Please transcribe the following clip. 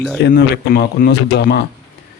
എന്ന് വ്യക്തമാക്കുന്ന സുധാമ.